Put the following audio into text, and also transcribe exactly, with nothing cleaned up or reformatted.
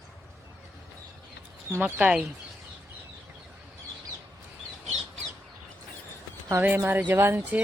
મકાઈ. હવે મારે જવાનું છે.